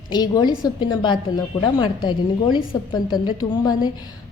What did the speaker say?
ಈ ಗೋಳಿ ಸೊಪ್ಪಿನ ಬಾತನ್ನು ಕೂಡ ಮಾಡ್ತಾಯಿದ್ದೀನಿ. ಗೋಳಿ ಸೊಪ್ಪು ಅಂತಂದರೆ ತುಂಬಾ.